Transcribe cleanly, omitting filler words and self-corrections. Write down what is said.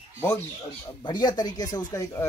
बहुत बढ़िया तरीके से उसका एक